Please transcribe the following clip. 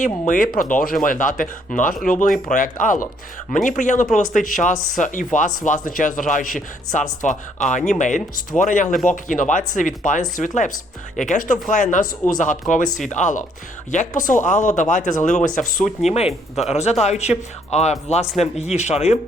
Ми продовжуємо глядати наш улюблений проект Алло. Мені приємно провести час і вас, власне, через вражаючі царство Німейн, створення глибоких інновацій від Pine Street Labs, яке штовхає нас у загадковий світ Алло. Як посол Алло, давайте заглибимося в суть Німейн, розглядаючи власне її шари.